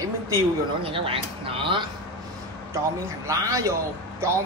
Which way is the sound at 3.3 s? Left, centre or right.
Centre.